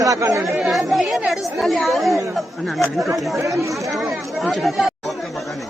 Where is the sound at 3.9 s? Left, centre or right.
Centre.